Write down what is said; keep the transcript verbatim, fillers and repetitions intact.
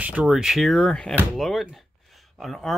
Storage here and below it. An arm.